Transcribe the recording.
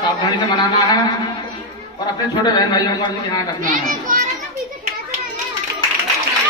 सावधानी से मनाना है और अपने छोटे बहन भाइयों का भी ध्यान रखना है।